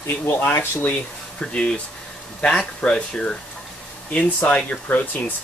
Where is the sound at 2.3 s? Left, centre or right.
Centre.